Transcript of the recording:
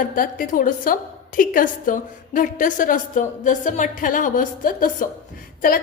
करतात ते थोडंसं थिक असतं, घट्टसर असतं, जसं मठ्ठ्याला हवं असतं तसं. चला.